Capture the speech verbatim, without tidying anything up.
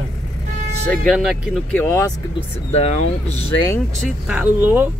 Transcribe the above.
Chegando aqui no quiosque do Sidão. Gente, tá louco.